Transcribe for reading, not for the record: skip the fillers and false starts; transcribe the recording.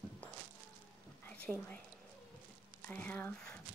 I think I have.